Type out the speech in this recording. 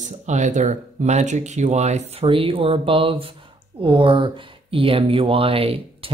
Either MagicUI 3 or above, or EMUI